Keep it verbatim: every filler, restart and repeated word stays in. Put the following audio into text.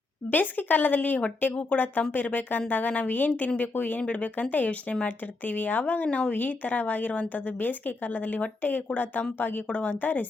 ಬೇಸಿಗೆ ಕಾಲದಲ್ಲಿ ಹೊಟ್ಟೆಗೂ ಕೂಡ ತಂಪು ಇರಬೇಕಂದಾಗ ನಾವು ಏನು ತಿನ್ನಬೇಕು, ಏನು ಬಿಡಬೇಕಂತ ಯೋಚನೆ ಮಾಡ್ತಿರ್ತೀವಿ. ಆವಾಗ ನಾವು ಈ ಥರವಾಗಿರುವಂಥದ್ದು ಬೇಸಿಗೆ ಕಾಲದಲ್ಲಿ ಹೊಟ್ಟೆಗೆ ಕೂಡ ತಂಪಾಗಿ ಕೊಡುವಂಥ ರೆಸಿಪಿ.